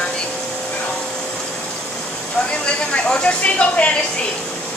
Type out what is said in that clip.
Let me live in my Ochocinco fantasy.